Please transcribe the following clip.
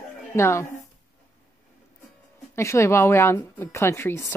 No. Actually, while we're on the country